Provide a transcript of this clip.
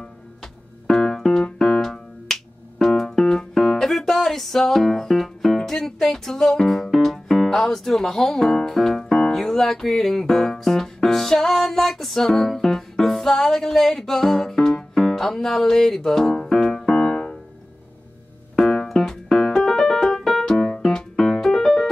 Everybody saw, you didn't think to look. I was doing my homework. You like reading books. You shine like the sun. You fly like a ladybug. I'm not a ladybug.